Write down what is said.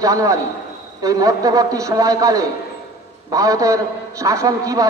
জানুয়ারি এই মধ্যবর্তী সময়কালে ভারতের শাসন কীভাবে।